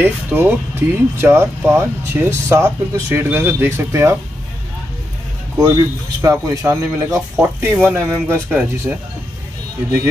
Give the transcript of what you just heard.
1 2 3 4 5 6 7 बिल्कुल straight grain से देख सकते हैं आप, कोई भी इसमें आपको निशान नहीं मिलेगा। 41 mm का इसका एजिस है, ये देखिए।